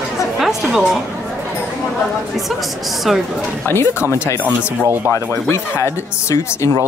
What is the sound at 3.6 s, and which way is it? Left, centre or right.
Speech, left.